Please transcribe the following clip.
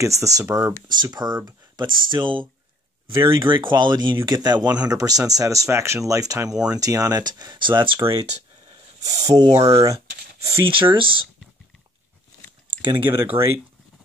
gets the superb, but still very great quality, and you get that 100% satisfaction lifetime warranty on it. So that's great. For features, gonna give it a great.